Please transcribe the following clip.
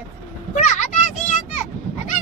ほら、新しいやつ。